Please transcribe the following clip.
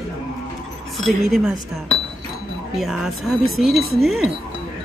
すでに入れました。いやー、サービスいいですね。